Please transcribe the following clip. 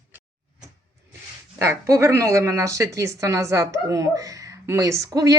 Так, повернули ми наше тісто назад у миску, в